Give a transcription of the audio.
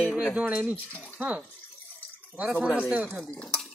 ଜଣେନି। ହଁ, ଘରେ ସମସ୍ତେ ଅଛନ୍ତି।